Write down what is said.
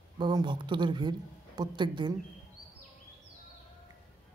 এবং ভক্তদের ভিড় প্রত্যেক দিন।